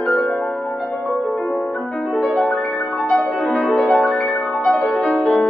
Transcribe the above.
(no speech)